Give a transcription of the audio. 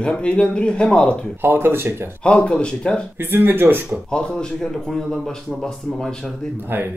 Hem eğlendiriyor hem ağlatıyor. Halkalı Şeker. Halkalı Şeker. Hüzün ve Coşku. Halkalı Şekerle Konyalı'dan başkasına bastırmam aynı şarkı değil mi? Hayır.